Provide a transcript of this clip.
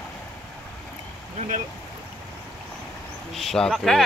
Satu.